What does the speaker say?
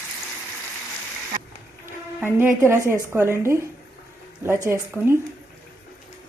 అన్నీ అయితే ఇలా చేసుకోవాలండి. ఇలా చేసుకుని.